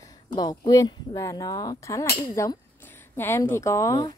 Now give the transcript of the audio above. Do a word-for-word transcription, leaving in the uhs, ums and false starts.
bỏ quên và nó khá là ít giống. Nhà em thì có.